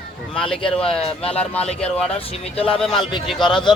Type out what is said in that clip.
মালিকের মেলার মালিকের অর্ডার সীমিত লাভে মাল বিক্রি করার জন্য।